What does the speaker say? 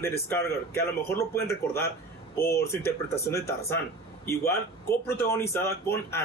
Skarsgård, que a lo mejor lo pueden recordar por su interpretación de Tarzán, igual coprotagonizada con